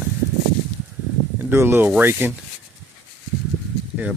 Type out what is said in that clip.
And do a little raking. Yeah,